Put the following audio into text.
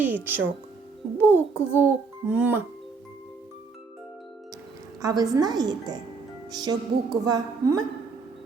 Річок букву М. А ви знаєте, що буква М?